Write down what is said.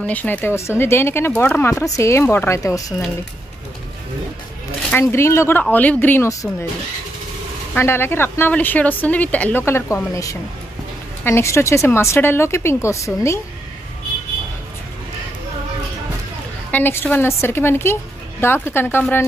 Combination అయితే వస్తుంది. దేనికైనా బార్డర్ మాత్రం సేమ్ బార్డర్ అయితే వస్తుందండి. అండ్ గ్రీన్లో కూడా ఆలివ్ గ్రీన్ వస్తుంది అది. అండ్ అలాగే రత్నావళి షేడ్ వస్తుంది with yellow colour combination. And next వచ్చేసి మస్టర్డ్ ఎల్లోకి పింక్ వస్తుంది. And next one వచ్చేసరికి మనకి డార్క్ కనకాంబరానికి.